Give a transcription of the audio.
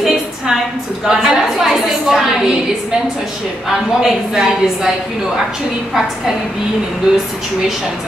Takes time to garner. And that's why I say what we need is mentorship, and what we need is like, you know, actually practically being in those situations.